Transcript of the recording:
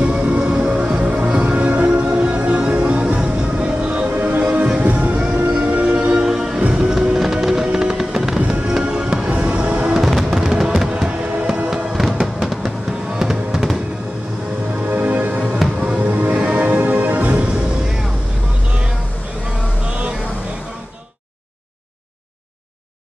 (no speech)